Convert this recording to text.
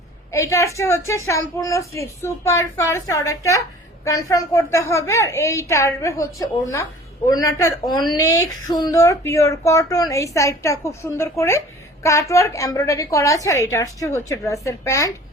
এইটা আসছে হচ্ছে সম্পূর্ণ sleeve. Super fast অর্ডারটা কনফার্ম করতে হবে। আর এইটা আসবে হচ্ছে ওড়না। ওড়নাটা অনেক সুন্দর, পিওর কটন। এই সাইডটা খুব সুন্দর করে কাটওয়ার্ক এমব্রয়ডারি করা আছে। আর এটা আসছে হচ্ছে ড্রেসের প্যান্ট।